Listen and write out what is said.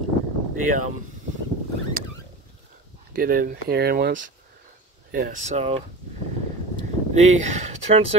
The get in here and once. Yeah, so the turn